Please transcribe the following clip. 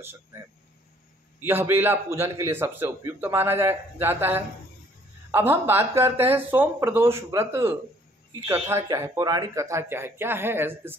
सकते हैं। यह बेला पूजन के लिए सबसे उपयुक्त माना जाता है। अब हम बात करते हैं सोम प्रदोष व्रत की कथा क्या है, पौराणिक कथा क्या है, क्या है।